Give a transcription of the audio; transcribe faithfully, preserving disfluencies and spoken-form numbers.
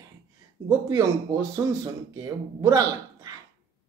गोपियों को सुन सुन के बुरा लगता है।